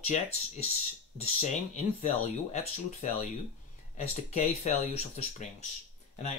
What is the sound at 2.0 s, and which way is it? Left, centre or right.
Speech, centre.